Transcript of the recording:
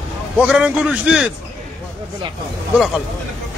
وقرانا نقولوا جديد بالعقل.